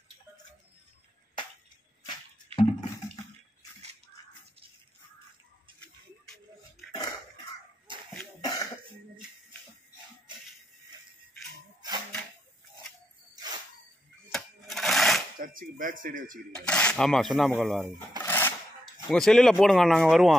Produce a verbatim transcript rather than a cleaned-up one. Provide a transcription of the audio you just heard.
சர்ச்சுக்கு பேக் சைடே வச்சுக்கிறீங்களா? ஆமாம், சுண்ணாம்பு கல் வாருங்க. உங்கள் செல்லில் போடுங்க, நாங்கள் வருவோம்.